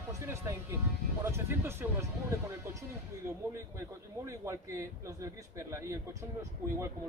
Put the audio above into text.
La cuestión está en que por 800 euros, mueble con el colchón incluido, el mueble igual que los del gris perla y el colchón oscuro igual como